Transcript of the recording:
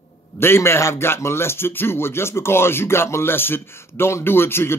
They may have got molested too. Well, just because you got molested, don't do it to your